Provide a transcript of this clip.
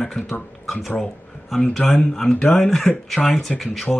Control. I'm done trying to control.